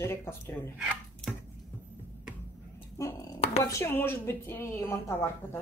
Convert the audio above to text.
Кастрюля. Ну, вообще, может быть, и мантоварка.